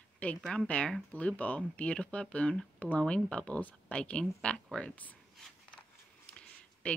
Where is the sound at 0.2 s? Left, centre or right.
Left.